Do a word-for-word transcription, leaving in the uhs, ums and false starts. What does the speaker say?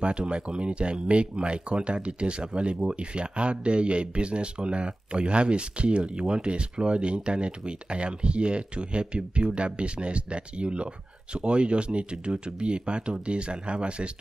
Part of my community. I make my contact details available. If you're out there, you're a business owner, or you have a skill you want to explore the internet with, I am here to help you build that business that you love. So all you just need to do to be a part of this and have access